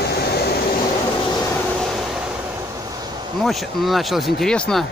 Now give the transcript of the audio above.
Ночь началась интересно.